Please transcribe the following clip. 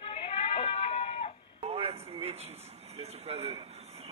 Honored to meet you, Mr. President.